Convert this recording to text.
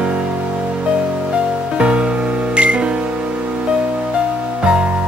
(no speech)